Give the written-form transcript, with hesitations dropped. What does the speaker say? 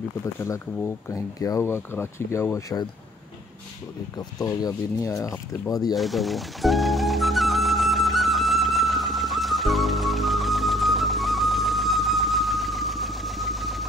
भी पता चला कि वो कहीं गया हुआ, कराची गया हुआ शायद। तो एक हफ़्ता हो गया अभी नहीं आया, हफ्ते बाद ही आएगा वो।